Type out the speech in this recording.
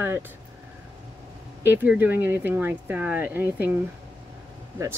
But if you're doing anything like that, anything that's